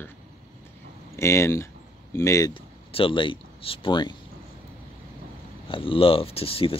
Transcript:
In mid to late spring. I love to see the